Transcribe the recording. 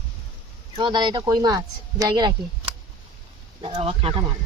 ও দাঁড়া, এটা কই মাছ জায়গায় রাখি, দাঁড়া আবার কাঁটা মারবে।